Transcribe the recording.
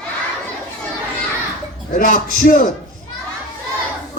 राक्षस.